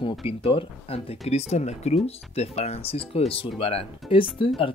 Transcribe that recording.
Como pintor ante Cristo en la Cruz de Francisco de Zurbarán. Este